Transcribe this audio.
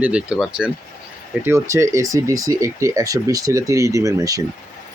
দেখতে পাচ্ছেন, এটি হচ্ছে এসিডিসি একটি 120 থেকে 30 ডিমের মেশিন।